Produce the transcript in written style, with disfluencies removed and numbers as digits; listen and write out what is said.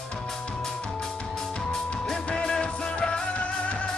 If it is alright.